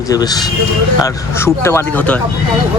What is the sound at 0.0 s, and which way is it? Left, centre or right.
Speech, centre.